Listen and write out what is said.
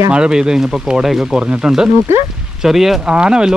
മഴ പെയ്ത് കഴിഞ്ഞപ്പോൾ കോടയൊക്കെ കുറഞ്ഞിട്ടുണ്ട്. ചെറിയ ആന വല്ലതും.